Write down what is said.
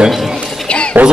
O